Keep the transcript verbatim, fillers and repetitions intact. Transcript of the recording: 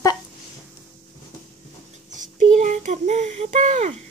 Spirakanata.